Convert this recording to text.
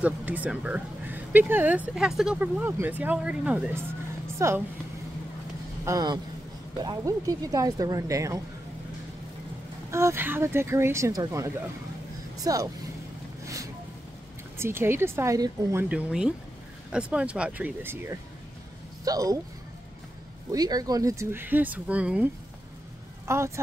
Of December, because it has to go for Vlogmas. Y'all already know this. So, but I will give you guys the rundown of how the decorations are going to go. So, TK decided on doing a SpongeBob tree this year. So, we are going to do his room all